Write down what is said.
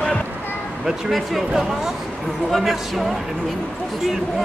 Mathieu et Florence, nous vous remercions et nous poursuivrons.